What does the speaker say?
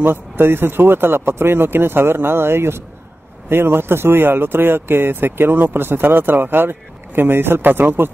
Nomás te dicen súbete a la patrulla y no quieren saber nada ellos. Ellos nomás te suben y al otro día que se quiere uno presentar a trabajar, que me dice el patrón, pues.